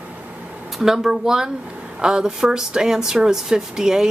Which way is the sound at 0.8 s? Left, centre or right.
Centre.